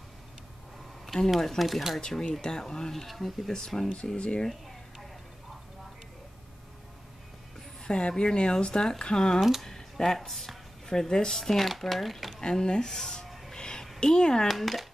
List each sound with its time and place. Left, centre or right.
1.0 s speech: centre
2.0 s speech: centre
3.1 s speech: centre
3.5 s speech: centre
4.2 s speech: left
7.8 s speech: left
9.6 s a sound: centre
10.1 s speech: centre
10.9 s speech: centre
12.4 s speech: centre
13.3 s a sound: centre
13.6 s a sound: centre
13.9 s speech: left
14.5 s speech: centre